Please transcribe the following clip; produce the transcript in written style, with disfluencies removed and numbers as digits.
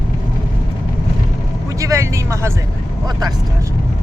Будівельний магазин, отак скажемо.